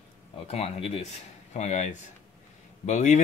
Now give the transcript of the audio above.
Oh, come on, look at this. Come on, guys. Believe